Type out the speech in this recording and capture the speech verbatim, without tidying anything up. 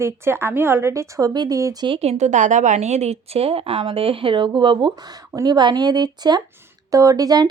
দিচ্ছে। আমি অলরেডি ছবি দিয়েছি, কিন্তু দাদা বানিয়ে দিচ্ছে, আমাদের রঘুবাবু উনি বানিয়ে দিচ্ছে। তো ডিজাইন।